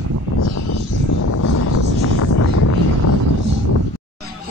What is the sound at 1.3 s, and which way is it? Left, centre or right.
Vehicle, left.